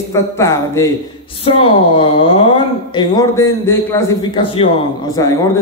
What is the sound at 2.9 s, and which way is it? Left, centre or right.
A man's voice, centre.